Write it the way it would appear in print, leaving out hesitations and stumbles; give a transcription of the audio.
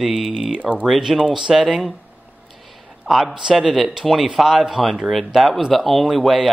The original setting. I set it at 2500. That was the only way